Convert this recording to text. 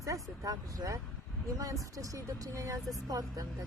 Sukcesy także, nie mając wcześniej do czynienia ze sportem.